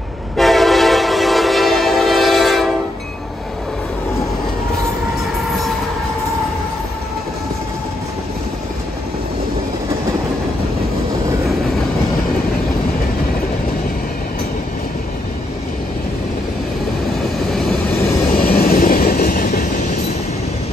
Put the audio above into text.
(no speech)